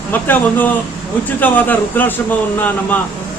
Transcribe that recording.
ಮತ್ತೆ ಒಂದು ಉಚಿತವಾದ ವೃದ್ಧಾಶ್ರಮವನ್ನ ನಮ್ಮ.